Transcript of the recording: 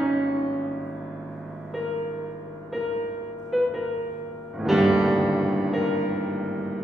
(no speech)